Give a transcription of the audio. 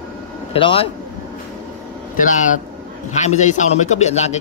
Thế thôi. Thế là 20 giây sau nó mới cấp điện ra cái.